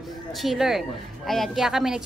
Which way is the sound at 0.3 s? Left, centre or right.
Centre.